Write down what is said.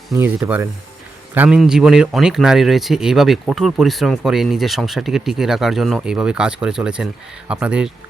নিয়ে যেতে পারেন। গ্রামীণ জীবনের অনেক নারী রয়েছে এইভাবে কঠোর পরিশ্রম করে নিজের সংসারটিকে টিকিয়ে রাখার জন্য এইভাবে কাজ করে চলেছেন। আপনাদের।